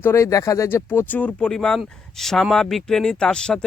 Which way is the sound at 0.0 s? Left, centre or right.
Left.